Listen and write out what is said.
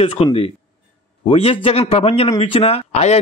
చేసుకుంది. వైఎస్ జగన్ ప్రభంజనం వీచినా ఆయా